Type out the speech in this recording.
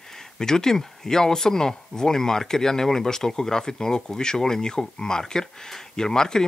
Međutim, ja osobno volim marker, ja ne volim baš toliko grafitnu olovku, više volim njihov marker, jer marker